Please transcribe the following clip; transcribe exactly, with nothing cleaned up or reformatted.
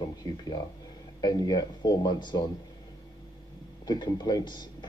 From Q P R, and yet four months on, the complaints.